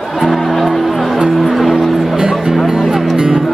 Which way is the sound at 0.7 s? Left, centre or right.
Centre.